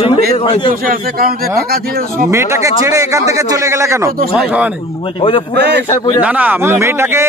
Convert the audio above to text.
মেয়েটাকে ছেড়ে এখান থেকে চলে গেলে কেন? না না, মেয়েটাকে।